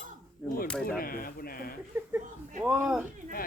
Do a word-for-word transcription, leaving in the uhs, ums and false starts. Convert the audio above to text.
ลืมไฟดับอยู่ ผู้นา โอ้ย